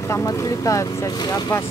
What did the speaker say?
Там отлетают всякие опасные.